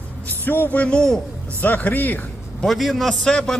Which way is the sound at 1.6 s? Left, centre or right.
Left.